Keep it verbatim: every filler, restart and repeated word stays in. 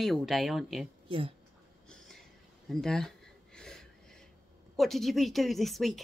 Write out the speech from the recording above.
Me all day, aren't you? Yeah. And uh, what did we do this weekend?